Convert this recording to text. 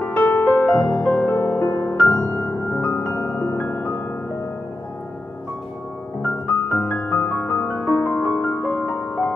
(no speech)